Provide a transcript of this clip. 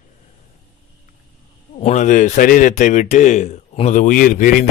உனது சரீரத்தை விட்டு உனது உயிர் பிரிந்து.